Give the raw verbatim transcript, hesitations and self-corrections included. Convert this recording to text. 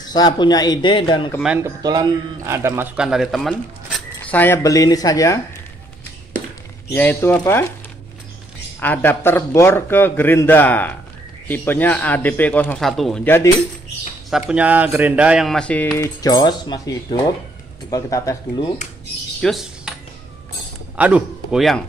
Saya punya ide dan kemarin kebetulan ada masukan dari teman. Saya beli ini saja, yaitu apa? Adapter bor ke gerinda, tipenya A D P nol satu. Jadi saya punya gerinda yang masih jos, masih hidup. Coba kita tes dulu. Cus. Aduh, goyang.